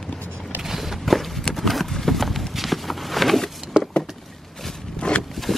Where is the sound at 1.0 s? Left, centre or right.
Centre.